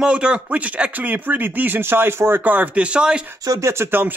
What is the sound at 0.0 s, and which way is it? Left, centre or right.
Speech, centre.